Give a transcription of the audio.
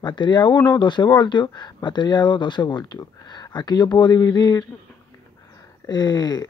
Batería 1, 12 voltios, batería 2, 12 voltios. Aquí yo puedo dividir